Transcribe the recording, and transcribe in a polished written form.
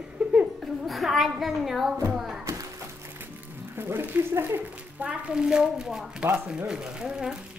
Bossa Nova. What did you say? Bossa Nova. Bossa Nova. Uh-huh.